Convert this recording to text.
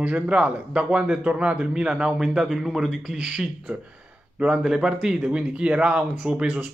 Centrale. Da quando è tornato il Milan ha aumentato il numero di clean sheet durante le partite, quindi Kjaer ha un suo peso.